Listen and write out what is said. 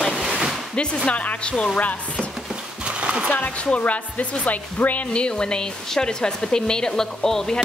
This is not actual rust. It's not actual rust. This was brand new when they showed it to us, but they made it look old. We had